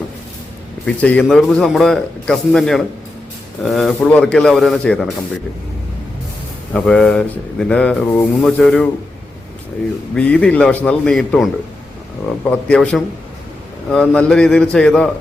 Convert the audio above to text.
ഇപ്പോൾ ഈ ചെയ്യുന്നവരെന്ന് വെച്ചാൽ നമ്മുടെ കസിൻ തന്നെയാണ്. ഫുൾ വർക്കെല്ലാം അവർ തന്നെ ചെയ്തതാണ് കംപ്ലീറ്റ്. അപ്പോൾ ഇതിന്റെ റൂമെന്ന് വെച്ചാൽ ഒരു വീതിയില്ല, പക്ഷെ നല്ല നീട്ടമുണ്ട്. അപ്പോൾ അത്യാവശ്യം നല്ല രീതിയിൽ ചെയ്ത.